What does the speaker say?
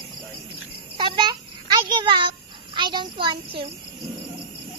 Sabi, I give up. I don't want to.